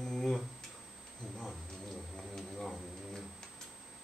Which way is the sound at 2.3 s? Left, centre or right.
Centre.